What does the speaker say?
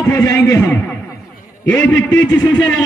हो जाएंगे हम। ये मिट्टी जिस्म से।